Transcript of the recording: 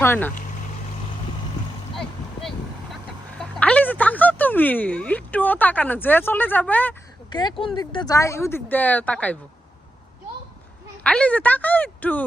হয় না। আলিজে তাকাও তুমি, একটুও তাকানো, যে চলে যাবে কে কোন দিক দিয়ে যায় ওই দিক দিয়ে তাকাইবো। আলিজে তাকাও একটু।